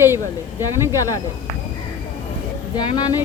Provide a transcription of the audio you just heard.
వేయాలి, జగన్ గెలాలి. జగన్.